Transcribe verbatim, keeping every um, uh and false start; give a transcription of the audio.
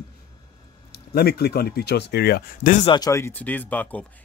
Let me click on the pictures area. This is actually the today's backup.